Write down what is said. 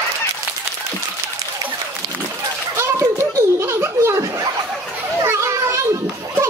Em đã từng tự kỷ vì cái này rất nhiều. Và em mong anh.